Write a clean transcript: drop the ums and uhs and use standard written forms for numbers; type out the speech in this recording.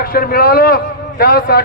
आरक्षण मिळालं त्यासाठी.